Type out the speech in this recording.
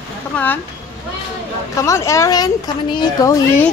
Come on. Come on, Aaron. Come on in. Go eat.